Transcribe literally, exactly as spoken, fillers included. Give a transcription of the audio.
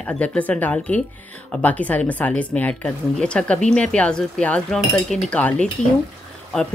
अदरक लहसुन डाल के और बाकी सारे मसाले इसमें ऐड कर दूँगी। अच्छा, कभी मैं प्याज प्याज ब्राउन करके निकाल लेती हूँ और।